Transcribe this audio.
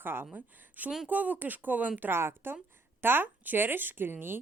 Шлунково-кишковим трактом та через шкільні.